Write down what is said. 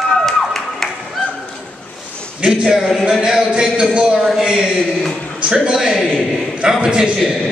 Newtown, you may now take the floor in AAA competition.